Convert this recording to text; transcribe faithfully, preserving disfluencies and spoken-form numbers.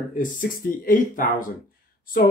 Is sixty-eight thousand. So